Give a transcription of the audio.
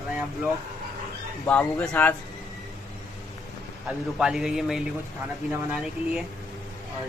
रहे हैं ब्लॉग बाबू के साथ। अभी रूपाली गई है मेरे लिए कुछ खाना पीना बनाने के लिए और।